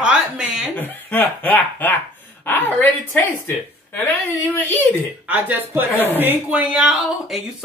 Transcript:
Hot man. I already tasted and I didn't even eat it. I just put the pink one, y'all, and you